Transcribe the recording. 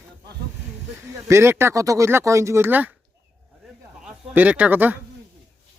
পেরেকটা কত কইলা, কয় ইঞ্চি কইলা পেরেকটা কত?